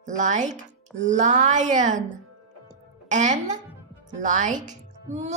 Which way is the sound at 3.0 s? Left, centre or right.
Centre.